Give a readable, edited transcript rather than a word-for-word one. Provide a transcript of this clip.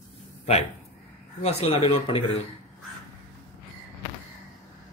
Right, ஃபஸ்ட்டில் அப்படியே note பண்ணிக்கிறீங்க.